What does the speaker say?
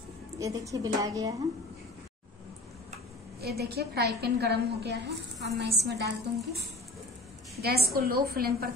ये देखिए बिला गया है। ये देखिए फ्राई पैन गरम हो गया है। अब मैं इसमें डाल दूंगी। गैस को लो फ्लेम पर।